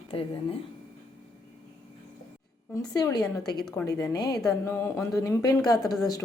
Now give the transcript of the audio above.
ಇದ್ದೇನೆ. ಹುಣಸೆ ಹುಳಿಯನ್ನು ತೆಗೆದುಕೊಂಡಿದ್ದೇನೆ. ಇದನ್ನು ಒಂದು ನಿಂಬೆಹಣ್ಣು ಗಾತ್ರದಷ್ಟು.